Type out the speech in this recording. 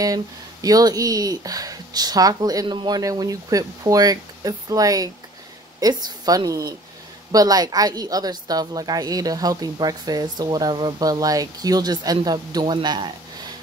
You'll eat chocolate in the morning when you quit pork. It's like, it's funny. But like, I eat other stuff. Like, I ate a healthy breakfast or whatever. But like, you'll just end up doing that.